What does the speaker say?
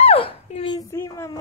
Let me see, Mama.